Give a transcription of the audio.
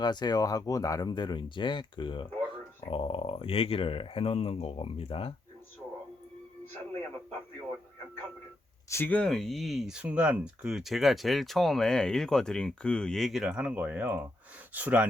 가세요 하고 나름대로 이제 얘기를 해 놓는 겁니다. Can soar. Suddenly I'm above the ordinary. I'm competent. 지금 이 순간 제가 제일 처음에 읽어드린 그 얘기를 하는 거예요. 수란.